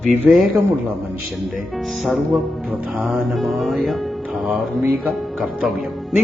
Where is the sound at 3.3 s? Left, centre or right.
Centre.